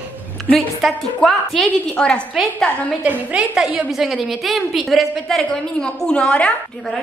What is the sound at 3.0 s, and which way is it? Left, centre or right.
Speech, right.